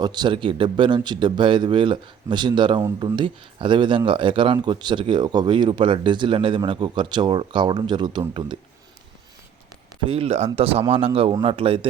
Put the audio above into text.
వచ్చేసరికి 70 నుంచి 75 వేల మెషిన్ ధర ఉంటుంది. అదేవిధంగా ఎకరానికి వచ్చేసరికి ఒక 1000 రూపాయల డీజిల్ అనేది మనకు ఖర్చు కావడం జరుగుతుంటుంది. ఫీల్డ్ అంత సమానంగా ఉన్నట్లయితే.